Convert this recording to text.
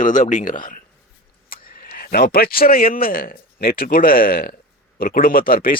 அப்படிங்கிறார். நம்ம பிரச்சனை என்ன? நேற்று கூட ஒரு குடும்பத்தார் பேசி.